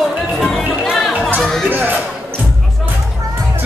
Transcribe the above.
Turn it out.